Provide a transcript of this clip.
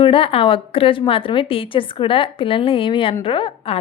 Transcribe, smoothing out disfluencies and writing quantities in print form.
కూడా ఆ ఒక్కరోజు మాత్రమే టీచర్స్ కూడా పిల్లల్ని ఏమి అనరు.